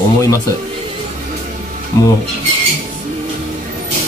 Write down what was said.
思います。もう。